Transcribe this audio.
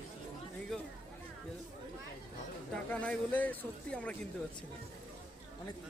এই গো, টাকা নাই বলে সত্যি আমরা কিনতে পারছি না। অনেক।